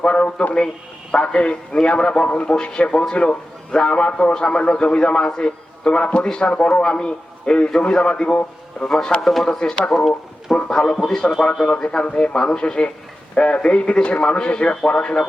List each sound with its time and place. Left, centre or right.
0.0 s a man's voice: left
9.2 s speech: centre
9.5 s a man's voice: centre
9.9 s a man's voice: centre; by 15.1 s left